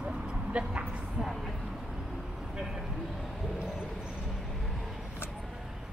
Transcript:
The tax.